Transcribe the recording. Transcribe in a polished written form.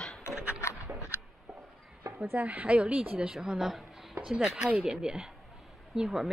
我在还有力气的时候呢，先再拍一点点，一会儿没。